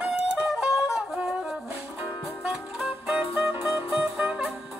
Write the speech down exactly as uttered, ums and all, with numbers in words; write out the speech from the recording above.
(no speech)